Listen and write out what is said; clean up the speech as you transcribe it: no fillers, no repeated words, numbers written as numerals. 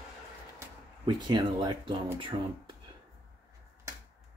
We can't elect Donald Trump.